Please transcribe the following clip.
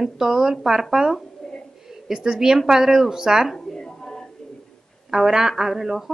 Todo el párpado. Este es bien padre de usar. Ahora abre el ojo.